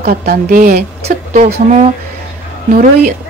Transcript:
かったんで、ちょっとその呪い。